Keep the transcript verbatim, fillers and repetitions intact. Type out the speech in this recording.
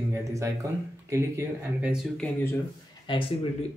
At this icon, click here and friends, you can use your accessibility.